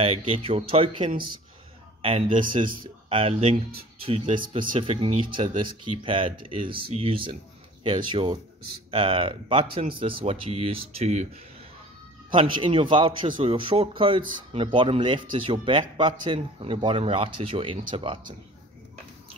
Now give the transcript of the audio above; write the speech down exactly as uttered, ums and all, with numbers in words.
Uh, get your tokens, and this is uh, linked to the specific meter this keypad is using. Here's your uh, buttons. This is what you use to punch in your vouchers or your short codes. On the bottom left is your back button. On the bottom right is your enter button.